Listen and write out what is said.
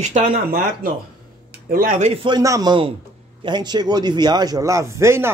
Está na máquina, ó. Eu lavei foi na mão. Que a gente chegou de viagem, ó. Lavei na